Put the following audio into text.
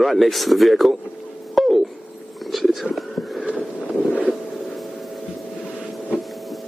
Right next to the vehicle. Oh, shit.